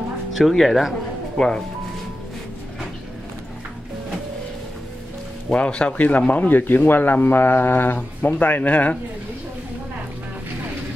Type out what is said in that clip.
Sướng vậy đó. Wow. Wow, sau khi làm móng giờ chuyển qua làm móng tay nữa hả?